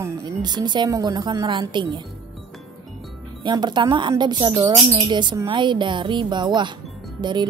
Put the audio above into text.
Di sini saya menggunakan ranting ya. Yang pertama, Anda bisa dorong media semai dari bawah, dari